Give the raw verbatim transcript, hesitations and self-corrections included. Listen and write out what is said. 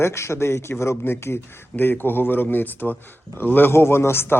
Легше деякі виробники деякого виробництва. Легована сталь.